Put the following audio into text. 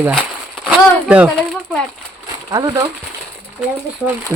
Diba? Daw. Alo daw.